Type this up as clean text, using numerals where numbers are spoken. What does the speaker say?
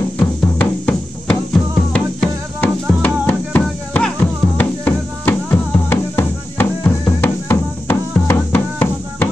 (no speech)